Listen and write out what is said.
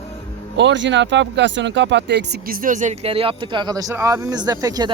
Orijinal fabrikasyonun kapattığı eksik gizli özellikleri yaptık arkadaşlar. Abimiz de Feke'den.